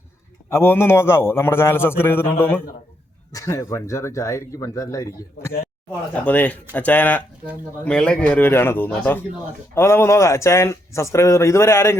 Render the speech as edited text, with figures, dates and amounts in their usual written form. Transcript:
അപ്പോൾ ഒന്ന് നോക്കാവോ നമ്മുടെ ചാനൽ സബ്സ്ക്രൈബ് ചെയ്തിട്ടുണ്ടോ എന്ന്? പഞ്ചസാര ചായ ഇരിക്കും, പഞ്ചസാര ഇരിക്കും. അപ്പോൾ ദേ അച്ചായന മേളിലേക്ക് കയറി വരികയാണ് തോന്നുന്നു കേട്ടോ. അപ്പോൾ നമുക്ക് നോക്കാം അച്ചായൻ സബ്സ്ക്രൈബ് ചെയ്തിട്ടുണ്ടോ. ഇതുവരെ ആരെയും.